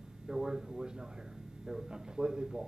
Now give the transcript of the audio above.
There was no hair. They were completely bald.